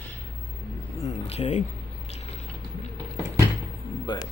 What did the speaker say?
Okay. But